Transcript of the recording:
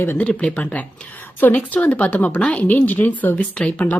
வந்து ரிப்ளை பண்ணுறேன். So next வந்து பார்த்தோம் அப்படின்னா Indian engineering service try பண்ணலாம்.